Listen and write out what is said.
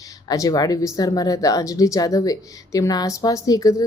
આજે વાડી વિસ્તારમાં રહેતા અંજલિ જાદવે તેમના આસપાસથી એકત્રિત.